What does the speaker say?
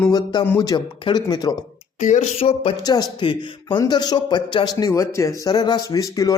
ગુણવત્તા મુજબ ખેડૂત મિત્રો, 1350થી 1550ની વચ્ચે સરેરાશ 20 કિલો.